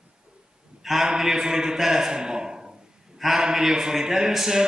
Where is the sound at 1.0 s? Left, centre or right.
Centre.